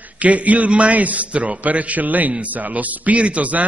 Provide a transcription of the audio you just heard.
Che il maestro per eccellenza, lo Spirito Santo,